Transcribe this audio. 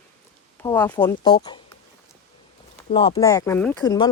เพราะว่าฝนตก รอบแรกน่ะมันขึ้นบ่